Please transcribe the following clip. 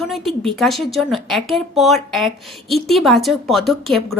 অর্থনৈতিক বিকাশের জন্য একের পর এক ইতিবাচক পদক্ষেপ।